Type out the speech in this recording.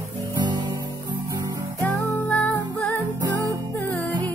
Kaulah bentuk.